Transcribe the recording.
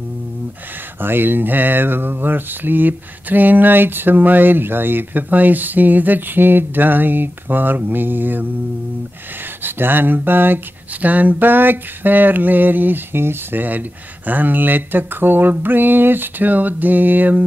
I'll never sleep three nights in my life if I see that she died for me. Stand back, stand back, fair ladies, he said, and let the cold breeze to thee.